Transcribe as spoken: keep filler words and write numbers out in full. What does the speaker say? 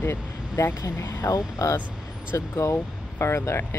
That can help us to go further.